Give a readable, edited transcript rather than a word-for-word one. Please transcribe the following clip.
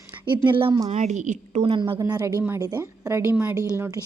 ಇದನ್ನೆಲ್ಲ ಮಾಡಿ ಇಟ್ಟು ನನ್ನ ಮಗನ ರೆಡಿ ಮಾಡಿದೆ. ರೆಡಿ ಮಾಡಿ ಇಲ್ಲಿ ನೋಡಿರಿ.